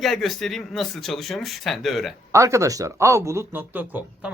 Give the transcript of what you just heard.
Gel göstereyim nasıl çalışıyormuş, sen de öğren. Arkadaşlar, avbulut.com. Tamam.